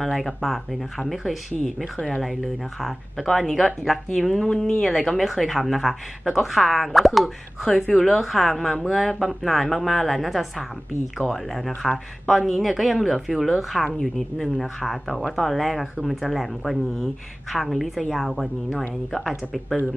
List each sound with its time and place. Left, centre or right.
0.0 s speech: centre
4.8 s speech: centre
14.0 s speech: centre